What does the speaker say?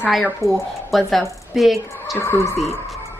Entire pool was a big jacuzzi.